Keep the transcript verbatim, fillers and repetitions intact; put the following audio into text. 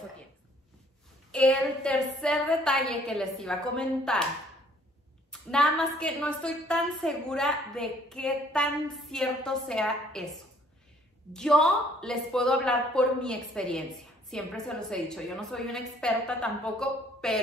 Tienes. El tercer detalle que les iba a comentar, nada más que no estoy tan segura de qué tan cierto sea eso. Yo les puedo hablar por mi experiencia. Siempre se los he dicho, yo no soy una experta tampoco, pero